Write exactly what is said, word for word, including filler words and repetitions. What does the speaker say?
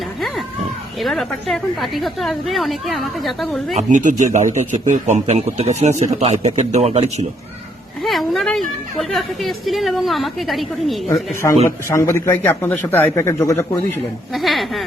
হ্যাঁ, এবার ব্যাপারটা এখন পার্টিগত আসবে, অনেকে আমাকে যাতা বলবে। আপনি তো যে গাড়িটা চেপে কমপ্লেন করতে গেছিলেন, সেটা তো আইপ্যাকের দেওয়া গাড়ি ছিল। হ্যাঁ, ওনারাই কলকাতা থেকে এসেছিলেন এবং আমাকে গাড়ি করে নিয়ে গেছিলেন। সাংবাদ- সাংবাদিকরাই কি আপনাদের সাথে আইপ্যাকের যোগাযোগ করে দিয়েছিলেন? হ্যাঁ হ্যাঁ।